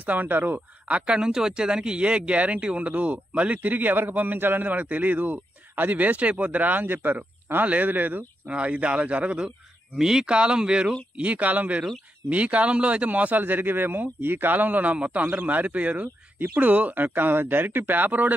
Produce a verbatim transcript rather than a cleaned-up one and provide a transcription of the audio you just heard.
పంపిస్తామంటారు, అక్కడ నుంచి వచ్చేదానికి ఏ గ్యారంటీ ఉండదు, మళ్ళీ తిరిగి ఎవరికి పంపించాలనేది మనకు తెలియదు, అది వేస్ట్ అయిపోద్దిరా అని చెప్పారు. లేదు లేదు, ఇది అలా జరగదు, మీ కాలం వేరు ఈ కాలం వేరు, మీ కాలంలో అయితే మోసాలు జరిగేవేమో, ఈ కాలంలో నా మొత్తం అందరూ మారిపోయారు. ఇప్పుడు డైరెక్ట్ పేపర్.